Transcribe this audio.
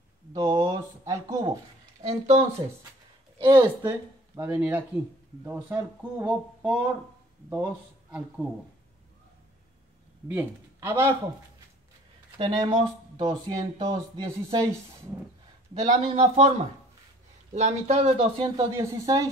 2 al cubo. Entonces, este va a venir aquí, 2 al cubo por 2 al cubo. Bien, abajo tenemos 216. De la misma forma, la mitad de 216.